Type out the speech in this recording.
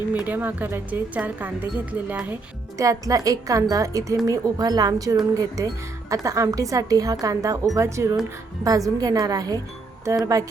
Medium आकाराचे 4 कांदे घेतलेले आहे. त्यातला एक कांदा इथे मी उभा लांब चिरून घेते. आता आमटीसाठी हा कांदा उभा चिरून भाजून घेणार आहे. तर बाकी.